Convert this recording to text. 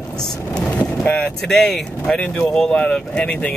Today, I didn't do a whole lot of anything.